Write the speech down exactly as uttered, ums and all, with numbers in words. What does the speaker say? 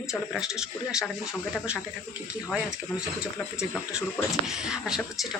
চলো ব্রাশ টাশ করি আর সারাদিন সঙ্গে থাকো, সাথে থাকো, কী কী হয় আজকে মনসা পুজো উপলক্ষে যে ব্লগটা শুরু করেছি, আশা করছি।